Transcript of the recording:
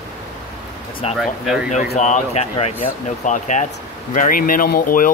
It's not right, no clog cat, right? Yep, no clog cats. Very minimal oil.